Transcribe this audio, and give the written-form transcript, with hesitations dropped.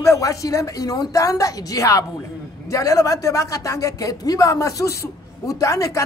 Washilembe ino ntanda ijihabula. Dyalelo batwe ba Katanga ketwi ba masusu. Utane.